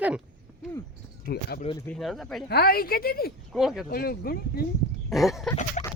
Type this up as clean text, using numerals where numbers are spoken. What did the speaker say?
આપણે ઓલી ભીના નતા પડ્યા? હા, એ કહેતી હતી. કોણ કહેતું? ઓલું ગુણ.